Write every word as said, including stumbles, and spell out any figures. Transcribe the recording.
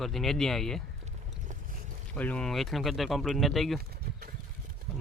નેદી આવીએ. ઓલું એટલું ખેતર કમ્પ્લીટ ન થઈ ગયું.